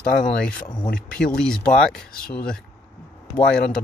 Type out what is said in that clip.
Stanley knife, I'm going to peel these back so the wire underneath.